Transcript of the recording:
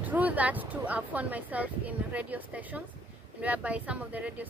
Through that too, I've found myself in radio stations, and whereby some of the radio